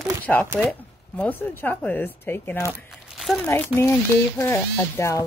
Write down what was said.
The chocolate. Most of the chocolate is taken out. Some nice man gave her $1.